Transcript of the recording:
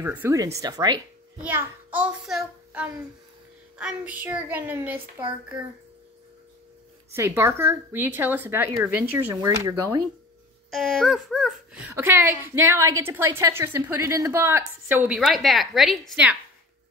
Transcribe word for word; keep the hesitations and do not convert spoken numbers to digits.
Favorite food and stuff, right? Yeah. Also, um, I'm sure gonna miss Barker. Say, Barker, will you tell us about your adventures and where you're going? Um, Roof, roof. Okay, now I get to play Tetris and put it in the box. So we'll be right back. Ready? Snap.